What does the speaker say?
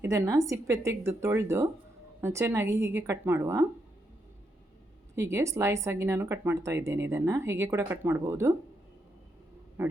ಇದನ್ನು ಸಿಪ್ಪೆ ತೆಗೆದು ತೊಳೆದು ಚೆನ್ನಾಗಿ ಹೀಗೆ ಕಟ್ ಮಾಡುವ. ಹೀಗೆ ಸ್ಲೈಸ್ ಆಗಿ ನಾನು ಕಟ್ ಮಾಡ್ತಾ ಇದ್ದೇನೆ. ಇದನ್ನು ಹೀಗೆ ಕೂಡ ಕಟ್ ಮಾಡ್ಬೋದು ನೋಡಿ.